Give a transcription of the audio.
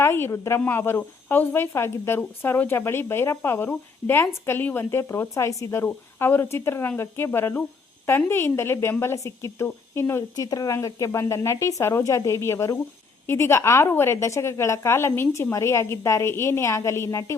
ತಾಯಿ ರುದ್ರಮ್ಮ ಅವರು house wife ಆಗಿದ್ದರು. ಸರೋಜ ಬಳಿ ಭೈರಪ್ಪ ಅವರು ಡ್ಯಾನ್ಸ್ ಕಲಿಯುವಂತೆ ಪ್ರೋತ್ಸಾಹಿಸಿದರು. ಅವರು ಚಿತ್ರರಂಗಕ್ಕೆ ಬರಲು ತಂದೆಯಿಂದಲೇ ಬೆಂಬಲ ಸಿಕ್ಕಿತ್ತು. ಇನ್ನು ಚಿತ್ರರಂಗಕ್ಕೆ ಬಂದ ನಟಿ ಸರೋಜಾದೇವಿಯವರು ಇದೀಗ 6.5 ದಶಕಗಳ ಕಾಲ ಮಿಂಚಿ ಮರೆಯಾಗಿದ್ದಾರೆ. ಏನೇ ಆಗಲಿ, ನಟಿ.